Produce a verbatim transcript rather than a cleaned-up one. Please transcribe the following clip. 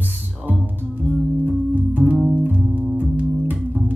So blue.